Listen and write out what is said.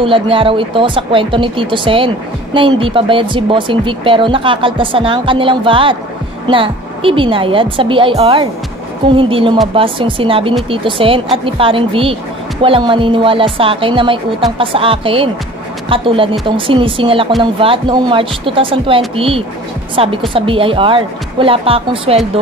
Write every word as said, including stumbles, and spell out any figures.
Tulad nga raw ito sa kwento ni Tito Sen na hindi pa bayad si Bossing Vic pero nakakaltasan na ang kanilang V A T na ibinayad sa B I R. Kung hindi lumabas yung sinabi ni Tito Sen at ni Paring Vic, walang maniniwala sa akin na may utang pa sa akin. Katulad nitong sinisingal ako ng V A T noong March two thousand twenty. Sabi ko sa B I R, wala pa akong sweldo.